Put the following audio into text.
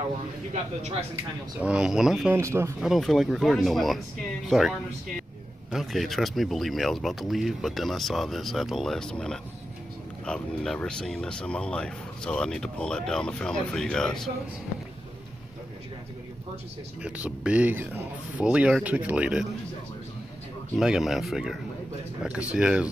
You got the tricentennial. So when I find stuff, I don't feel like recording no more. Sorry. Okay, trust me, believe me, I was about to leave, but then I saw this at the last minute. I've never seen this in my life, so I need to pull that down to film it for you guys. It's a big, fully articulated Mega Man figure. I can see it has